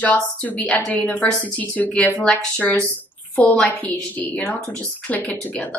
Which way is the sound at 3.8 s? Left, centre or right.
Centre.